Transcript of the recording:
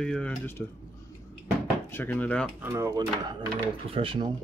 Just checking it out. I know it wasn't a real professional.